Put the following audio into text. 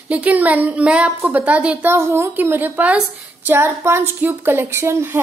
लेकिन मैं आपको बता देता हूँ कि मेरे पास 4-5 क्यूब कलेक्शन है।